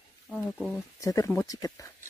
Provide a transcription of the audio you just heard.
아이고, 제대로 못 찍겠다.